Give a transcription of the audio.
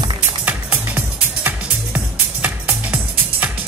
(no speech)